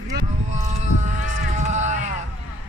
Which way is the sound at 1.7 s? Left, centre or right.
Right.